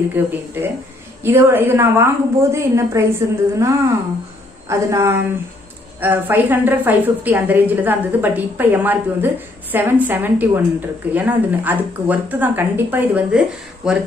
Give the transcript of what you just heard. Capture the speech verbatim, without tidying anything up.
இருக்கு அப்படின்ட்டு. இதோட இதை நான் வாங்கும்போது என்ன ப்ரைஸ் இருந்ததுன்னா, அது நான் five hundred five fifty அந்த ரேஞ்சில் தான் இருந்தது. பட் இப்போ எம்ஆர்பி வந்து seven seventy one இருக்கு. ஏன்னா அது அதுக்கு ஒர்த்து தான் கண்டிப்பா. இது வந்து ஒர்த்.